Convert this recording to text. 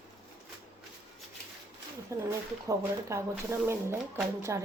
এখানে আমি একটু খবরের কাগজ না মেললে, কারণ।